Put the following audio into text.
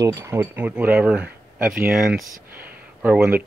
Whatever at the ends, or when they're